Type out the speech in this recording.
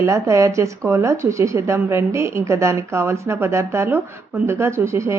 ఎలా తయారు చేసుకోవాలో చూసేసేద్దాం రండి. ఇంకా దానికి కావాల్సిన పదార్థాలు ముందుగా చూసేసే.